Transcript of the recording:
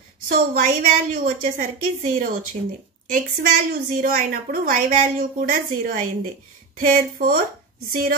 So y value వచ్చేసరికి 0 వచ్చింది. X value 0 అయినప్పుడు వై వాల్యూ కూడా 0 అయింది. Therefore 0.